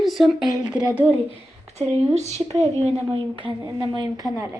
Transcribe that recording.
Są Eldradory, które już się pojawiły na moim kanale.